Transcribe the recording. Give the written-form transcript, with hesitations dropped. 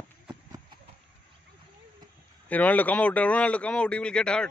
Hey, Ronaldo, come out. Ronaldo, come out. You will get hurt.